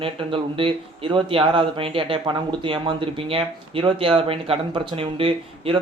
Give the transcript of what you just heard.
முன்னேற்றங்கள் உண்டு. 26வது பாயிண்ட் யார்ட்டையா பணம் கொடுத்து ஏமாந்துருப்பீங்க. 27வது பாயிண்ட் கடன் பிரச்சனை உண்டு.